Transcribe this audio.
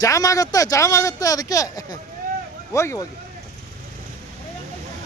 Jam ಆಗುತ್ತೆ, jam ಆಗುತ್ತೆ, ಅದಕ್ಕೆ ಹೋಗಿ ಹೋಗಿ.